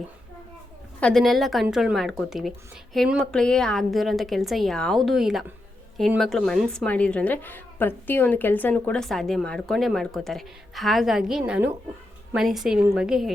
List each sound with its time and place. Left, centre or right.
0.9 s a woman's voice: centre